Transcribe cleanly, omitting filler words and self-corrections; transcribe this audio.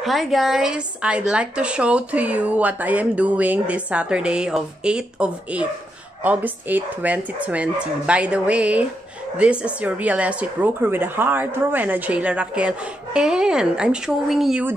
Hi guys! I'd like to show to you what I am doing this Saturday of 8 of 8, August 8, 2020. By the way, this is your real estate broker with a heart, Rowena J. Laraquel, and I'm showing you